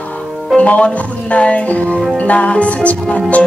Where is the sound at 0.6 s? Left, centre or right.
Left.